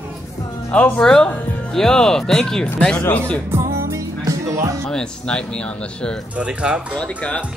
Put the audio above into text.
Oh, for real? Yo, thank you. Nice to meet you. Can I see the watch? My man sniped me on the shirt. สวัสดีครับ สวัสดีครับ.